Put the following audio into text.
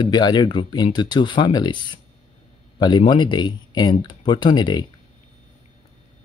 Be either grouped into two families, Palaemonidae and Portunidae.